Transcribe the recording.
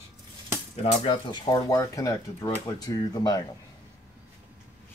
And I've got this hardwired connected directly to the Magnum.